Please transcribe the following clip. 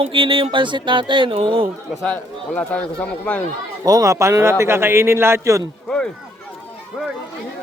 Kilo yung pansit natin, oo. Basta wala tayong kasama kumain. Oo nga, paano natin kakainin lahat yun? Hoy! Hoy!